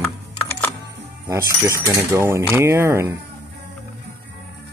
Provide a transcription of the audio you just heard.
That's just going to go in here and